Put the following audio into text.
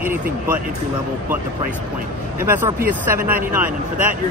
Anything but entry level, but the price point. MSRP is $799, and for that you're